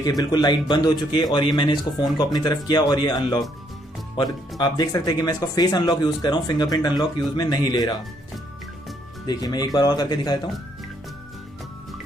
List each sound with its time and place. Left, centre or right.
0.2 s a man's voice: centre
9.2 s a man's voice: centre